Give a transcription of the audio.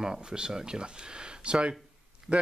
Mark for circular. So there.